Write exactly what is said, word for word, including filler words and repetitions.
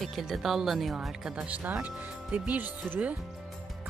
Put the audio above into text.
Şekilde dallanıyor arkadaşlar ve bir sürü.